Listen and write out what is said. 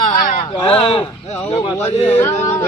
આવો. આવો ભુવાજી.